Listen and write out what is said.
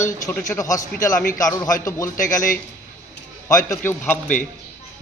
ছোট ছোট হসপিটাল, আমি কারোর হয়তো বলতে গেলে হয়তো কেউ ভাববে।